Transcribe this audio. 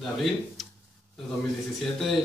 De abril de 2017.